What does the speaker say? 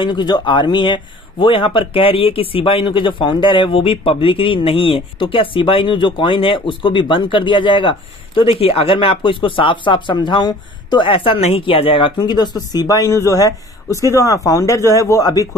इनु की जो आर्मी है वो यहाँ पर कह रही है कि शिबा इनु के जो फाउंडर है वो भी पब्लिकली नहीं है, तो क्या शिबा इनु जो कॉइन है उसको भी बंद कर दिया जाएगा? तो देखिए, अगर मैं आपको इसको साफ साफ समझाऊं तो ऐसा नहीं किया जाएगा, क्योंकि दोस्तों शिबा इनु जो है उसके जो फाउंडर जो है वो अभी।